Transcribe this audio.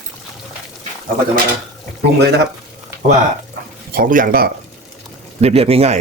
เราก็จะมาปรุงเลยนะครับ เพราะว่าของทุกอย่างก็ เรียบๆง่ายๆ